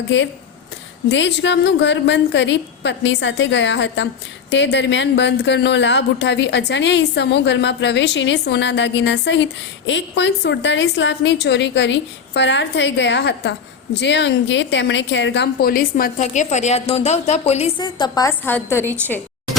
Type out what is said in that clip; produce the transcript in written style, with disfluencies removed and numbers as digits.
ઘેર ધેજ ગામનું ઘર બંધ કરી પત્ની સાથે ગયા હતા. તે દરમિયાન બંધ ઘરનો લાભ ઉઠાવી અજાણ્યા ઈસમો ઘરમાં પ્રવેશીને સોના દાગીના સહિત 1.47 લાખની ચોરી કરી ફરાર થઈ ગયા હતા. જે અંગે તેમણે ખેરગામ પોલીસ મથકે ફરિયાદ નોંધાવતા પોલીસે તપાસ હાથ ધરી છે.